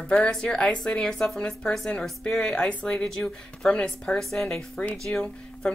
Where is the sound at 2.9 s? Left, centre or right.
Centre.